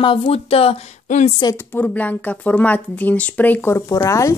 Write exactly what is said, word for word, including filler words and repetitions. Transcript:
Am avut uh, un set Pur Blanca format din spray corporal.